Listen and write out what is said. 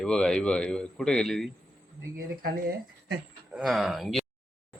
हे बघा, हे बघा, हे बघा. कुठे गेली ती? ती गेली खाली आहे. हा.